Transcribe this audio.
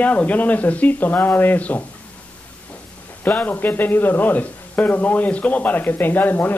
Yo no necesito nada de eso. Claro que he tenido errores, pero no es como para que tenga demonios.